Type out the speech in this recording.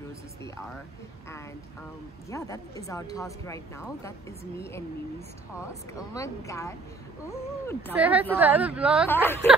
Roses they are. And yeah, that is our task right now. That is me and Mimi's task. Oh my god. Ooh, say hi to the other vlog.